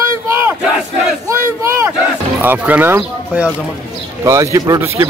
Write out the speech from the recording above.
आपका नाम? फयाज अहमद। तो आज की प्रोटेस्ट के।